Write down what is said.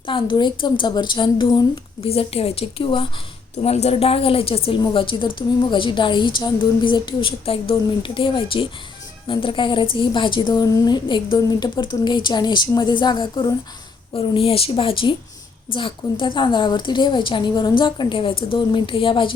तांदूळ एक चमचाभर छान धुवून भिजत ठेवायचे किंवा तुम्हाला जर डाळ घालायची असेल मुगाची तर तुम्ही मुगाची डाळही छान धुवून भिजत ठेवू शकता. 1-2 मिनटं ठेवायची. नंतर काय करायचं, ही भाजी 1-2 मिनटं परतून घ्यायची आणि अशी मध्ये जागा करून वरून ही अशी भाजी झाकून त्या तांदळावरती ठेवायची आणि वरून झाकण ठेवायचं. 2 मिनटं या भाजी.